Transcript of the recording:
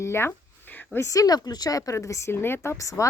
Весілля включає передвесільний етап, свадебний.